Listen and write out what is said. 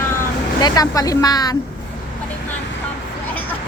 ได้ตามปริมาณ ปริมาณความสวย